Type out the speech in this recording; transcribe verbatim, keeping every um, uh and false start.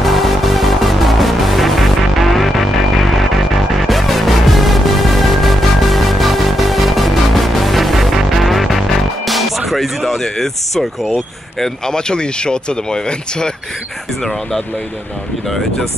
It's crazy down here, it's so cold, and I'm actually in shorts at the moment, so isn't around Adelaide, and um, you know, it just